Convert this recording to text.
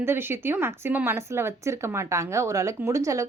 எந்த விஷயத்தையும் மேக்ஸிமம் மனசில் வச்சிருக்க மாட்டாங்க. ஓரளவுக்கு முடிஞ்ச அளவுக்கு.